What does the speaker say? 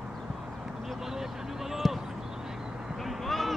Premier ballon, premier ballon.